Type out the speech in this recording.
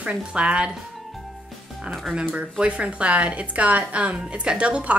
Plaid. I don't remember. Boyfriend plaid. It's got double pockets.